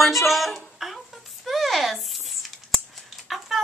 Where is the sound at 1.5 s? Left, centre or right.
Centre.